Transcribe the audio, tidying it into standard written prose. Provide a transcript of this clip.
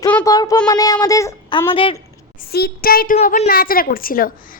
একটু পর পর মানে আমাদের আমাদের সিটটা একটু আবার নাড়াচাড়া করছিল।